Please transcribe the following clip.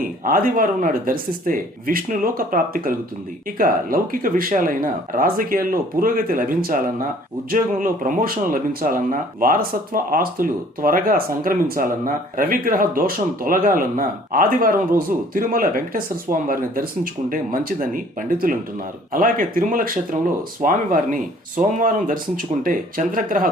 ఆదివారం నాడు దర్శిస్తే విష్ణులోక ప్రాప్తి కలుగుతుంది. ఇక లౌకిక విషయాలైన రాజకీయాల్లో పురోగతి లభించాలన్నా, ఉద్యోగంలో ప్రమోషన్ లభించాలన్నా, వారసత్వ ఆస్తులు త్వరగా సంక్రమించాలన్నా, రవిగ్రహ దోషం తొలగాలన్నా ఆదివారం రోజు తిరుమల వెంకటేశ్వర స్వామి వారిని దర్శించుకుంటే మంచిదని పండితులు అంటున్నారు. అలాగే తిరుమల క్షేత్రంలో స్వామివారిని సోమవారం దర్శించుకుంటే చంద్రగ్రహ